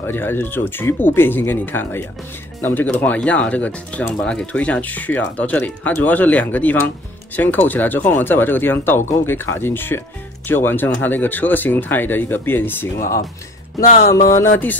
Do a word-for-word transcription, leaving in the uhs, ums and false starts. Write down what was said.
而且还是只有局部变形给你看而已啊。那么这个的话一样啊，这个这样把它给推下去啊，到这里，它主要是两个地方先扣起来之后呢，再把这个地方倒钩给卡进去，就完成了它那个车形态的一个变形了啊。那么呢，第四。